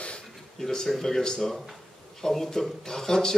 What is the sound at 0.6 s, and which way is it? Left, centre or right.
Speech, centre.